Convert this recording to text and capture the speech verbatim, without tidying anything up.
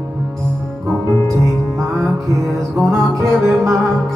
Gonna take my cares, gonna carry my.